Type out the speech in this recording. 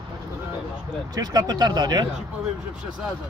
Ciężka petarda, nie? Ja ci powiem, że przesadza.